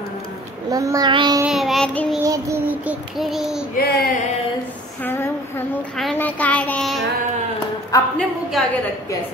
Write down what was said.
मम्मा बैठी हुई है टीवी देख रही। यस। हम खाना खा रहे हैं। अपने मुंह के आगे रख के ऐसे।